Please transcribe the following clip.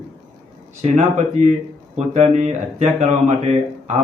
સેનાપતિએ પોતાની હત્યા કરવા માટે આ.